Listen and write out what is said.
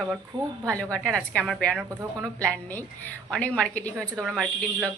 আবার খুব ভালো কাটে। আর আজকে আমার বেড়ানোর কোথাও কোনো প্ল্যান নেই, অনেক মার্কেটিং হয়েছে, তোমরা মার্কেটিং ব্লগ।